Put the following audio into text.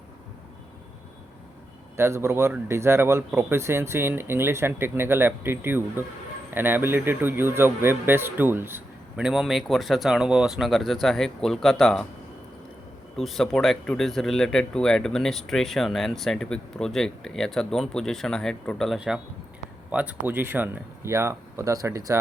त्याचबरोबर desirable proficiency in English and technical aptitude and ability to use a web based tools. Minimum एक वर्षाचा अनुभव असणं गरजेचं आहे. Kolkata, to support activities related to administration and scientific project. याच्या दोन पोझिशन आहेत. टोटल अशा पाच पोझिशन या पदासाठीचा.